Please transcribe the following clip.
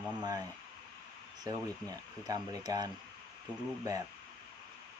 มากมาย Service เนี่ยคือการบริการทุกรูปแบบ